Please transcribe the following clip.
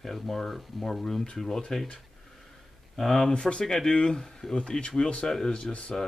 It has more room to rotate. The first thing I do with each wheel set is just